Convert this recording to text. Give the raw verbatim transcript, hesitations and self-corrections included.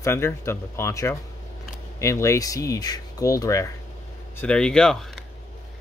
Defender, done by Poncho. And Lay Siege, gold rare. So there you go.